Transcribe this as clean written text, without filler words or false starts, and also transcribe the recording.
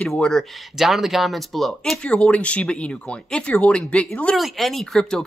Order down in the comments below. If you're holding Shiba Inu coin, if you're holding big, literally any crypto.